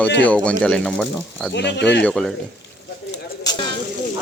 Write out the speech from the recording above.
થયો 39 નંબરનો આજનો. જોઈ લો ક્વોલિટી.